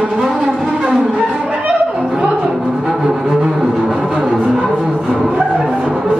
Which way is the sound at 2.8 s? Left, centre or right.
Centre.